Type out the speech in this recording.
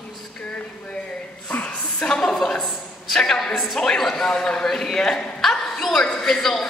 Use scurvy words. Some of us. Check out Miss Toilet Mouth over here. Up yours, Rizzle.